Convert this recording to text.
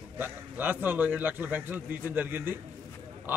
రాష్ట్రంలో 7 లక్షల పెన్షన్లు తీయడం జరిగింది.